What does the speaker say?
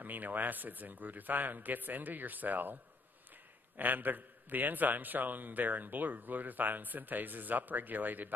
amino acids and glutathione, gets into your cell. And the enzyme shown there in blue, glutathione synthase, is upregulated